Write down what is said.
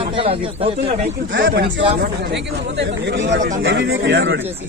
పోతున్న వెహికల్స్.